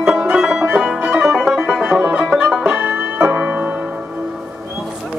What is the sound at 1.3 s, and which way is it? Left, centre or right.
Music, centre.